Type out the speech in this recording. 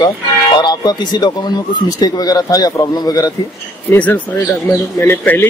और आपका किसी डॉक्यूमेंट में कुछ मिस्टेक वगैरह था या प्रॉब्लम वगैरह थी? नहीं सर, सारे डॉक्यूमेंट मैंने पहले।